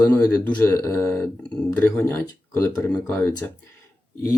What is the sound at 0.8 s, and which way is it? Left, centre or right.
Speech, left.